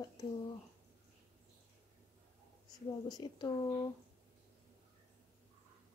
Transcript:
Tuh, sebagus itu.